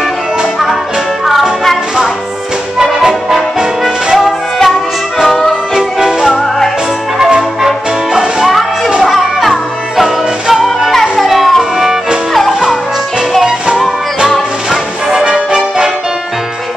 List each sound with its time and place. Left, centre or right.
2.8 s music: centre
3.3 s brass instrument: centre
5.8 s music: centre
7.2 s brass instrument: centre
7.6 s music: centre
14.7 s music: centre
15.2 s brass instrument: centre